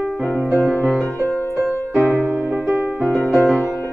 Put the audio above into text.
(no speech)